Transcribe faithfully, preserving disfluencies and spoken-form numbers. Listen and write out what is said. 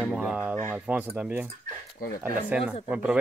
Tenemos a don Alfonso también a la cena. Buen provecho.